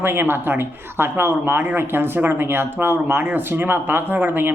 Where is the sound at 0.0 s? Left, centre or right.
Right.